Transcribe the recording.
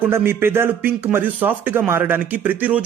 మీ పెదాలు పింక్ మరియు సాఫ్ట్ గా మారడానికి ప్రతిరోజు.